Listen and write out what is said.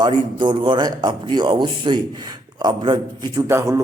বাড়ির দোরগোড়ায় আপনি অবশ্যই আপনার কিছুটা হলেও।